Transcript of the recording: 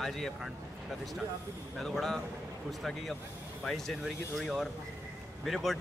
आज ही है प्राण प्रतिष्ठा। मैं तो बड़ा खुश था कि अब 22 जनवरी की थोड़ी और मेरे बर्थडे।